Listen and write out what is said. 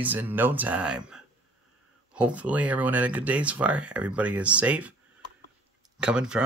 In no time. Hopefully everyone had a good day so far. Everybody is safe. Coming from